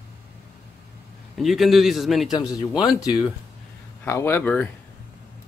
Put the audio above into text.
And you can do this as many times as you want to. However,